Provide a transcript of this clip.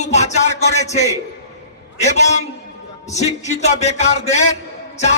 পাচার করেছে এবং শিক্ষিত বেকারদের।